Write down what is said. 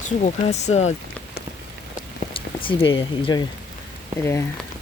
주고 가서 집에 일을 이래.